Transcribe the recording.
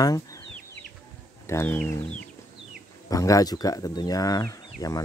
Dan bangga juga tentunya yang mana.